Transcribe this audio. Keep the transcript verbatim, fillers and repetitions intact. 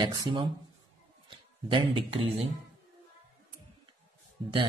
Maximum, then decreasing, then.